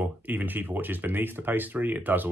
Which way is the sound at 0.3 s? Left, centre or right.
Right.